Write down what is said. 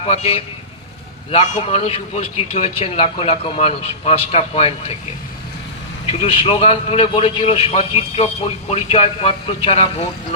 পথে লাখো মানুষ উপস্থিত হয়েছেন, লাখো লাখো মানুষ 5টা পয়েন্ট থেকে। শুধু স্লোগান তুলে বলেছিল সচিত্র পরিচয়পত্র ছাড়া ভোট।